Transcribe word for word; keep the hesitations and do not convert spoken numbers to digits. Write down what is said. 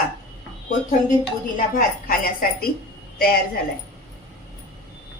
कोथिंबीर पुदिना भात खाण्यासाठी तयार झालाय.